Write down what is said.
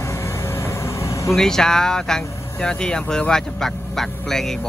พรุ่งนี้เช้าทางเจ้าหน้าที่อำเภอว่าจะปักแปลงอีก